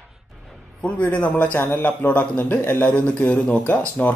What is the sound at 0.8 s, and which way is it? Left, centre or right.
Speech, left.